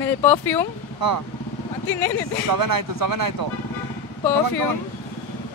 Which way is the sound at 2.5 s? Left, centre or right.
Right.